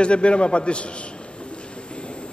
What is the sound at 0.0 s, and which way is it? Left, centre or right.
Speech, left.